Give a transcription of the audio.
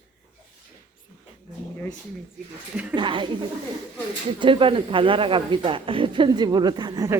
너무 열심히 찍으시네. 아, 이거 절반은 다 날아갑니다. 편집으로 다 날아.